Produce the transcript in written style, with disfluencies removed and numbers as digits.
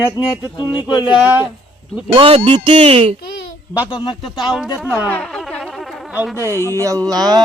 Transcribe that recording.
নিয়ে তুমি কইলা ও বিটি বাতার নাকতে তাউল দেখ না, আউল দে। ই আল্লাহ।